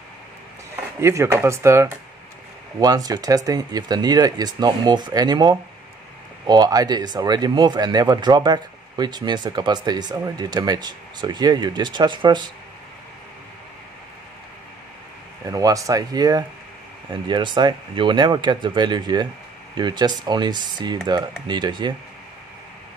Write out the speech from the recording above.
If your capacitor, once you're testing, if the needle is not moved anymore, or either is already moved and never draw back, which means the capacitor is already damaged. So here you discharge first, and one side here and the other side. You will never get the value here, you just only see the needle here.